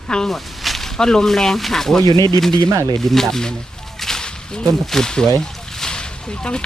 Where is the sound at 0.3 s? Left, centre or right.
Centre.